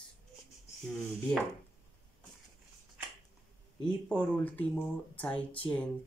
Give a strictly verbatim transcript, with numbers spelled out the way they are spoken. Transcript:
Mm, bien. Y por último, 再见.